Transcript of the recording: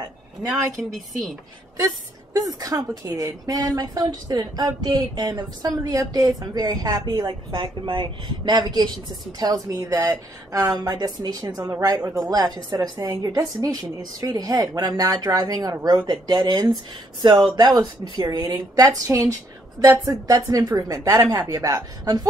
Now I can be seen. This is complicated. Man, my phone just did an update, and of some of the updates, I'm very happy, like the fact that my navigation system tells me that my destination is on the right or the left instead of saying your destination is straight ahead when I'm not driving on a road that dead ends. So that was infuriating. That's changed. That's an improvement. That I'm happy about. Unfortunately,